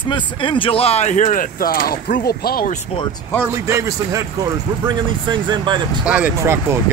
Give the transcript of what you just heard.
Christmas in July here at Approval Powersports, Harley Davidson headquarters. We're bringing these things in by the truckload. By the truckload.